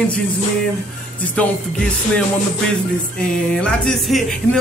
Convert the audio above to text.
Engines, man. Just don't forget Slim on the business end. I just hit an